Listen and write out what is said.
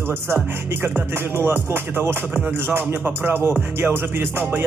И когда ты вернула осколки того, что принадлежало мне по праву, я уже перестал бояться.